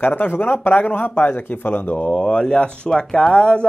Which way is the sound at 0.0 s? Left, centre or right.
Left.